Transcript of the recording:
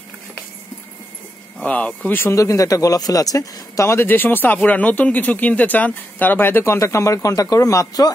খুবই সুন্দর কিন্তু একটা গোলাপ ফুল আছে। তো আমাদের যে সমস্ত আপুরা নতুন কিছু কিনতে চান তারা ভাইদের কন্ট্যাক্ট নাম্বারে কন্ট্যাক্ট করবে। মাত্র